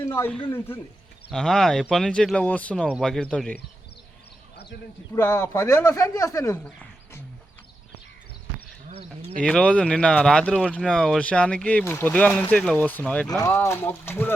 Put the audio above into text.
నా ఇల్లు నింటుంది. ఆహా, ఎప్పటి నుంచి ఇట్లా పోస్తున్నావు బకెట్ తోటి? ఇప్పుడు ఆ 10 ఏళ్ళ సార్ చేస్తాను. ఈరోజు నిన్న రాత్రి వచ్చిన వర్షానికి ఇప్పుడు పొద్దుగాల నుంచి ఇట్లా పోస్తున్నావు ఎట్లా? మబ్బుల.